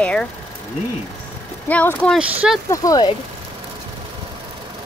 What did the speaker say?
Leaves. Now it's going to shut the hood.